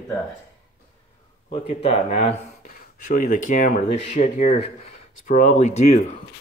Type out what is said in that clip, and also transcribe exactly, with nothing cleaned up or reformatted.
Look at that. Look at that, man. Show you the camera. This shit here is probably due.